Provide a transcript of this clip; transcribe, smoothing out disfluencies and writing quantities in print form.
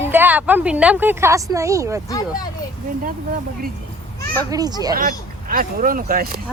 ભીંડા પણ ભીંડામાં કઈ ખાસ નહીં વધ્યો. ભીંડા તો બધા બગડી ગયા. બગડી ગયા. આ ઢોરોનું કાંઈ.